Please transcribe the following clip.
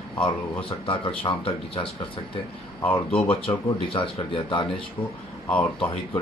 और हो सकता है कल शाम तक डिस्चार्ज कर सकते हैं। और 2 बच्चों को डिस्चार्ज कर दिया, दानिश को और तौहीद को।